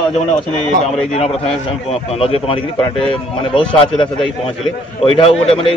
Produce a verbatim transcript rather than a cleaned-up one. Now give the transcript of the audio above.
ଯେଉଁମାନେ ଅଛନ୍ତି ଆମର ଏଇ ଦିନ ପ୍ରଥମେ ନଦୀରେ ପହଁରିକିରି କରେଣ୍ଟ ମାନେ ବହୁତ ସାହସିକତା ସହିତ ଯାଇ ପହଞ୍ଚିଲେ। ଓ ଏଇଟା ଗୋଟେ ମାନେ।